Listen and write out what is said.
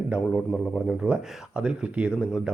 Download എന്നുള്ള പറഞ്ഞുകൊണ്ടുള്ള അതിൽ click ചെയ്ത് നിങ്ങൾ.